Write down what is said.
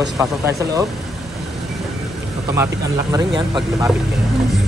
Tapos pasok tayo sa loob. Automatic unlock na rin yan pag lumapit kayo.